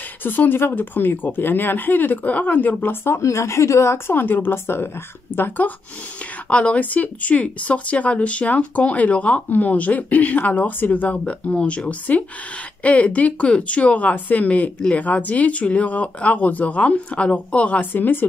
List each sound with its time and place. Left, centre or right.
0.2 s speech: left
3.2 s speech: left
6.5 s speech: left